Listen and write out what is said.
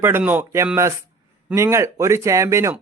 പെടുന്നു MS. നിങ്ങൾ ഒരു ചാമ്പ്യനും.